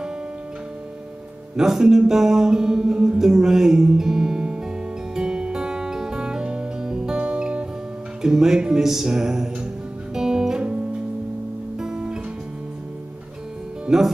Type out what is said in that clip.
Nothing about the rain can make me sad. Nothing.